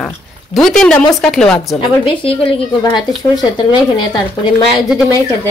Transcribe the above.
দুই তিনটা মোষ কাটলেও হাত জ্বলে। আবার বেশি করলে কি করবো, হাতে সরিষার তেল মেখে নেয়, তারপরে যদি মেখে দেয়।